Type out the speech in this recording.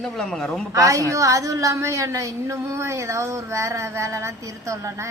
சின்ன பிள்ளைமாங்க ரொம்ப பாசங்க. ஐயோ, அதுவும் இல்லாம என்ன இன்னமும் ஏதாவது ஒரு வேற வேலைலாம் திருத்தம் இல்லைன்னா.